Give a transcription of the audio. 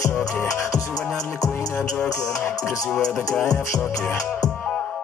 Шоке. Ты сегодня Арлекуина, Джокер. Ты красивая такая, я в шоке.